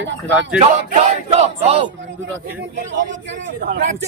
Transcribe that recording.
রাজ্যের শুভেন্দুদাকে।